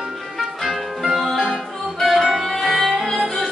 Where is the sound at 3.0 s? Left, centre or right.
Centre.